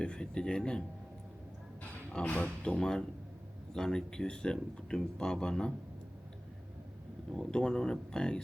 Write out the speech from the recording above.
ফেটে যাইলে আবার তোমার কানের কি হয়েছে, তুমি পাবা না, তোমার মানে পায়া গেছে।